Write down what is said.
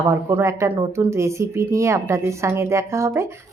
আবার কোনো একটা নতুন রেসিপি নিয়ে আপনাদের সঙ্গে দেখা হবে।